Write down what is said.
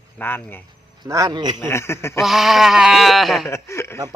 นั่นไง นั่นไง Wah.